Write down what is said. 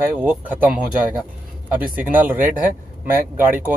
है वो ख़त्म हो जाएगा। अभी सिग्नल रेड है, मैं गाड़ी को